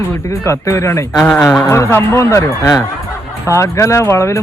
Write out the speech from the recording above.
വീട്ടിലേക്ക് കത്ത് വരികയാണേ. ഒരു സംഭവം എന്താ അറിയോ? സകല വളവിലും.